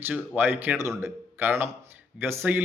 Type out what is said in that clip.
വായിക്കേണ്ടതുണ്ട്. കാരണം ഗസയിൽ